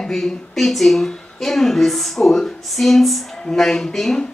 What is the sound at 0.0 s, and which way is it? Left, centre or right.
Speech, centre.